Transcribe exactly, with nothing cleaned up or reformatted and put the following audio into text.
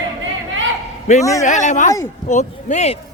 มีมีมีอะไรวะโอ้มี